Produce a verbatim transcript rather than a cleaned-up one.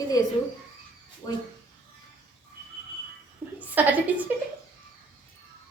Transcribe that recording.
દેશું. ઓય, સારી છે.